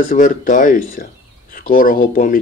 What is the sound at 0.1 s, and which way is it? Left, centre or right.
Speech, left.